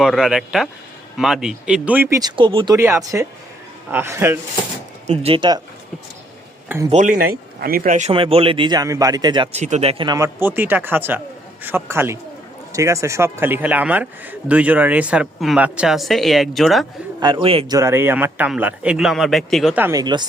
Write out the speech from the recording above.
গররার একটা মাদি। এই দুই পিচ কবুতরই আছে। আর যেটা বলি নাই, আমি প্রায় সময় বলে দিই যে আমি বাড়িতে যাচ্ছি, তো দেখেন আমার প্রতিটা খাঁচা সব খালি, ঠিক আছে, সব খালি। খালি আমার দুই জোড়া রেসার বাচ্চা আছে, এই এক জোড়া আর ওই এক জোড়ার এই আমার টামলার। এগুলো আমার ব্যক্তিগত, আমি এগুলো।